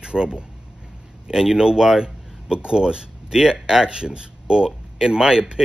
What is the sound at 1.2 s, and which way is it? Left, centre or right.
Speech, centre.